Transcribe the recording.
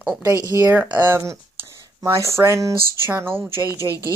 Update here. My friend's channel, JJ Geek.